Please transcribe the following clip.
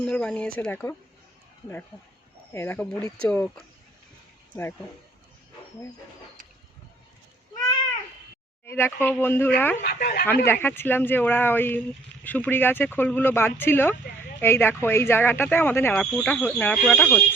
সুন্দর বানিয়েছে দেখো, দেখো, এই দেখো বুড়ির চোখ, দেখো। এই দেখো বন্ধুরা, আমি দেখাচ্ছিলাম যে ওরা ওই সুপুরি গাছের খোলগুলো বাঁধছিল। এই দেখো, এই জায়গাটাতে আমাদের ন্যাড়াপোড়াটা হচ্ছে।